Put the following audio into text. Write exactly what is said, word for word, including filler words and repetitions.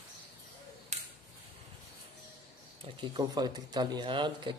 Aqui, como eu falei, tem que estar alinhado, que